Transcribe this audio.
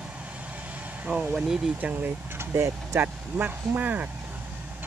โอ้วันนี้ดีจังเลย แดดจัดมากๆ